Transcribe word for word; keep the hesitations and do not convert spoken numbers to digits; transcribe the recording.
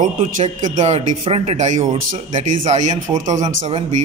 How to check the different diodes, that is I N four thousand seven B.